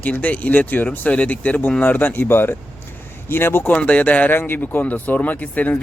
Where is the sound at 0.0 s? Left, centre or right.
Left.